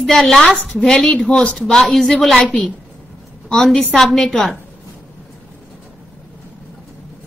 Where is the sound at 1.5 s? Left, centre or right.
Centre.